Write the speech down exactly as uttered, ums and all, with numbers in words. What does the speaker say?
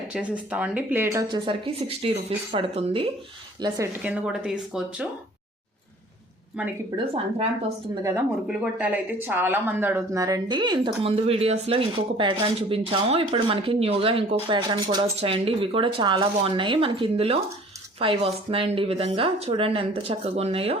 చేసి ఇస్తామండి. ప్లేట్ వచ్చేసరికి సిక్స్టీ రూపీస్ పడుతుంది. ఇలా సెట్ కింద కూడా తీసుకోవచ్చు. మనకి ఇప్పుడు సంక్రాంతి వస్తుంది కదా, మురుకులు గొట్టాలు అయితే చాలా మంది అడుగుతున్నారండి. ఇంతకు ముందు వీడియోస్లో ఇంకొక ప్యాటర్న్ చూపించాము. ఇప్పుడు మనకి న్యూగా ఇంకొక ప్యాటర్న్ కూడా వచ్చాయండి. ఇవి కూడా చాలా బాగున్నాయి. మనకి ఇందులో ఫైవ్ వస్తున్నాయండి. ఈ విధంగా చూడండి ఎంత చక్కగా ఉన్నాయో.